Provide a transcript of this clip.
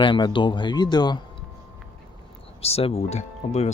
Окреме довге відео. Все буде. Обов'язково.